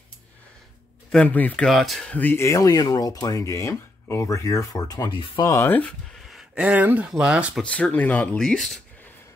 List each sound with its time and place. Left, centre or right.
1.2 s speech: left
1.7 s speech: centre
2.0 s speech: centre
2.3 s speech: left
5.6 s speech: left
6.2 s a sound: centre
6.6 s speech: centre
7.6 s speech: centre